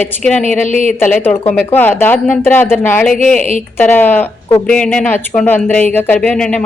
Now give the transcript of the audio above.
ಬೆಚ್ಚಗಿನ ನೀರಲ್ಲಿ ತಲೆ ತೊಳ್ಕೊಬೇಕು. ಅದಾದ ನಂತರ ಅದ್ರ ನಾಳೆಗೆ ಈ ಥರ ಕೊಬ್ಬರಿ ಎಣ್ಣೆನ ಹಚ್ಕೊಂಡು, ಅಂದರೆ ಈಗ ಕರಿಬೇವಿನ ಎಣ್ಣೆ.